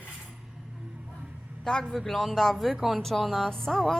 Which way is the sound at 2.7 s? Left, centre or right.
Centre.